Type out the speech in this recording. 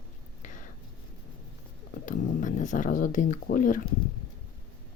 Тому в мене зараз один колір.